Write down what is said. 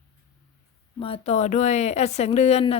มาต่อด้วยแอดแสงเดือนนะ